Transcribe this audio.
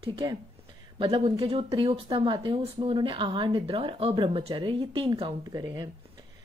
ठीक है, मतलब उनके जो त्रिउपस्तंभ आते हैं उसमें उन्होंने आहार, निद्रा और अब्रह्मचर्य ये तीन काउंट करे हैं।